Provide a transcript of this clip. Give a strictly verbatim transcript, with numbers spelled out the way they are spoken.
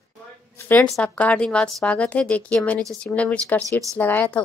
Friends, आपका आठ दिन बाद स्वागत है। देखिए, मैंने जो शिमला मिर्च का सीड्स लगाया था।